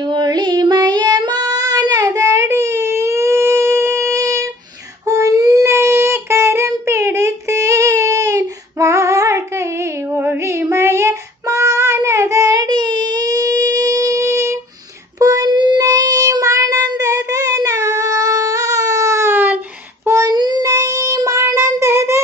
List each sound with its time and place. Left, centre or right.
0.0 s child singing: right
10.1 s child singing: right
12.6 s a sound: right
15.1 s child singing: right
15.5 s child singing: right
15.8 s child singing: right
19.3 s a sound: right
20.2 s child singing: right
20.6 s child singing: right